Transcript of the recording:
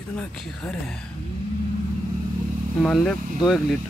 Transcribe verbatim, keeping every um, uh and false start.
कितना की घर है, मान ले दो एक लीटर।